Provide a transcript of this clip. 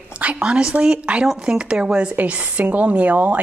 I honestly, I don't think there was a single meal.